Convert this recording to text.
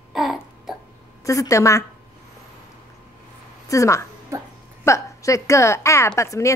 这是的吗？这是什么？ b，所以 g a b 怎么念？